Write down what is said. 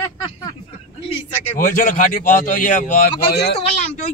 বলছিল খাঁটি পাওয়া তো ইয়ে। বললাম।